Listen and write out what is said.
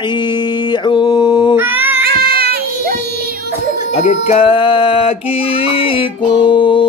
I, U. Age ka, ki, ku.